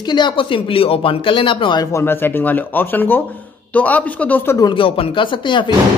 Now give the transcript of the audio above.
इसके लिए आपको सिंपली ओपन कर लेना अपने मोबाइल फोन में सेटिंग वाले ऑप्शन को। तो आप इसको दोस्तों ढूंढ के ओपन कर सकते हैं या फिर।